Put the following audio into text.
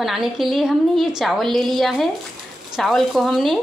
बनाने के लिए हमने ये चावल ले लिया है। चावल को हमने